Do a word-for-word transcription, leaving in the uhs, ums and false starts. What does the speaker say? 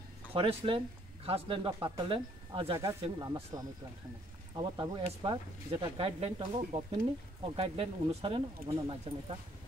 Forest land, khas land ba patta land a jaga chwng lama slamui tlang thangnai. Abo tabuk as per jeta guideline tongo government ni, o guideline onusare no obono naijaknai ta.